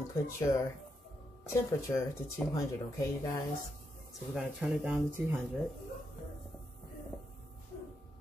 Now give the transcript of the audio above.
Put your temperature to 200, okay, you guys? So we're going to turn it down to 200.